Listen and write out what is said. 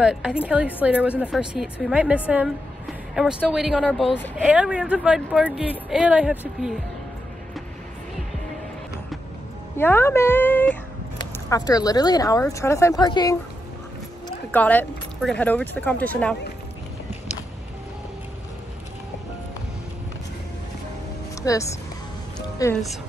But I think Kelly Slater was in the first heat, so we might miss him. And we're still waiting on our bowls, and we have to find parking, and I have to pee. Yummy! After literally an hour of trying to find parking, we got it. We're gonna head over to the competition now. This is